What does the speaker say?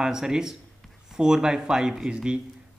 Answer is 4 by 5 is the